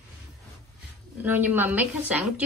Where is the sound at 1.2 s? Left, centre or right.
Centre.